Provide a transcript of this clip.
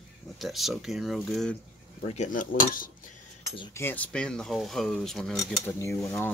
Let that soak in real good. Break that nut loose. Because we can't spin the whole hose when we get the new one on.